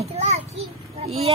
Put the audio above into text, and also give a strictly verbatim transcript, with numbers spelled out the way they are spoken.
Lagi. Iya.